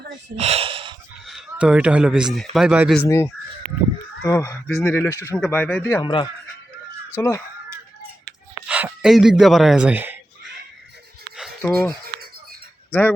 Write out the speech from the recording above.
তো এটা হলো বিজনি, বাই বাই বিজনি। তো বিজনি রেলওয়ে স্টেশনকে বাই বাই দিয়ে আমরা চলো এই দিক দিয়ে বাড়ায় যাই। তো যাই হোক।